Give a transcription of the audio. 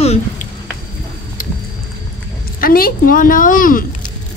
Ăn đi, ngon không?